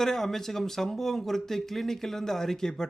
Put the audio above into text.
அமைச்சகம் சம்பவம் குறித்து கிளினிக்கிலிருந்து அறிக்கை.